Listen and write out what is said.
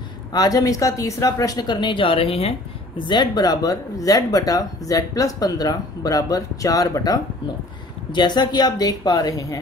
आज हम इसका तीसरा प्रश्न करने जा रहे हैं। Z बराबर z बटा z plus 15 बराबर 4/9। जैसा कि आप देख पा रहे हैं।